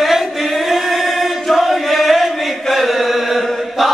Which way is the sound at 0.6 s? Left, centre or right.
Centre.